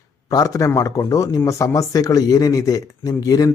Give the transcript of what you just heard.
ಪ್ರಾರ್ಥನೆ ಮಾಡಿಕೊಂಡು ನಿಮ್ಮ ಸಮಸ್ಯೆಗಳು ಏನೇನಿದೆ, ನಿಮ್ಗೆ ಏನೇನು.